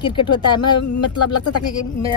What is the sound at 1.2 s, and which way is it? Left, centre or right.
Speech, left.